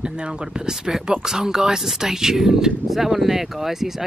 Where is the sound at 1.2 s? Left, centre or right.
Centre.